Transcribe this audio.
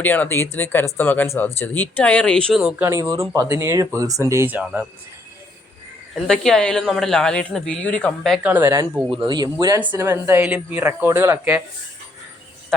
കോടിയാണ് അദ്ദേഹത്തിന് കരസ്ഥമാക്കാൻ സാധിച്ചത്. ഹിറ്റായ റേഷ്യോ നോക്കുകയാണെങ്കിൽ വെറും 17% ആണ്. എന്തൊക്കെയായാലും നമ്മുടെ ലാലേട്ടന് വലിയൊരു കംബാക്കാണ് വരാൻ പോകുന്നത്. എമ്പുരാൻ സിനിമ എന്തായാലും ഈ റെക്കോർഡുകളൊക്കെ.